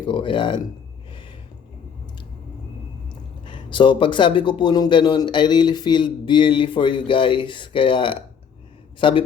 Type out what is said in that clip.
Ko. Ayan. So, pag sabi ko po nung ganun, I really feel dearly for you guys. Kaya, sabi